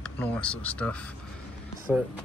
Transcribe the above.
and all that sort of stuff. So.